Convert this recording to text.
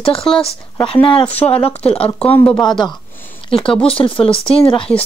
تخلص رح نعرف شو علاقة الأرقام ببعضها. الكابوس الفلسطيني رح.